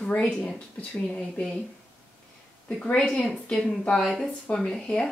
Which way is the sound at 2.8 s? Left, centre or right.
Centre.